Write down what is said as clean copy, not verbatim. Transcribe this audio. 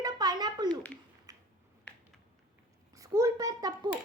Pineapple. School పేరు తప్పు.